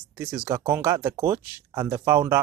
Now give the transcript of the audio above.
This is Gakonga, the coach and the founder